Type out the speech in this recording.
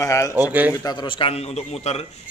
Sebelum kita teruskan untuk muter.